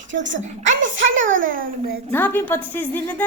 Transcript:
Çok zor. Anne, sen de bana yardım et. Ne yapayım, patatesleri neden?